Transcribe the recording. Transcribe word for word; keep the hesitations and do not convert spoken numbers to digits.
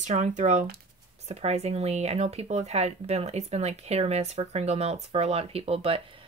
Strong throw, surprisingly. I know people have had been, it's been like hit or miss for Kringle Melts for a lot of people, but